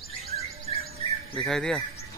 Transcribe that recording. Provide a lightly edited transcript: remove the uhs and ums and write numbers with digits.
दिखाई दिया।